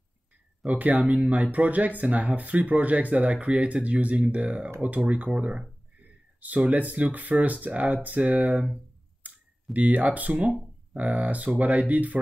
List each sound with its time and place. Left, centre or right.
0.7 s speech: right
6.7 s speech: right
9.2 s clicking: right
9.8 s speech: right